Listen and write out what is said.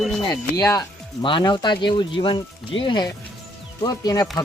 મેં દિયા માનવતા જેવું જીવન જીવે તો તેને.